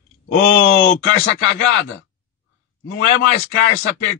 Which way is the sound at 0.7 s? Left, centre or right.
Left.